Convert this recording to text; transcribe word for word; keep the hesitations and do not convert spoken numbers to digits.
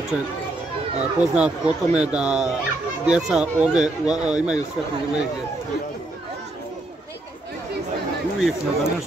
Poznat po tome da djeca ovdje imaju sve privilegije. Uvijek na današnji.